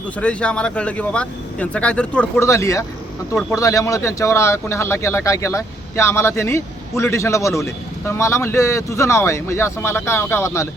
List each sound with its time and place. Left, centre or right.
0.2 s speech: centre